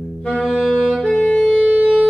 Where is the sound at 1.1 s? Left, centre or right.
Left.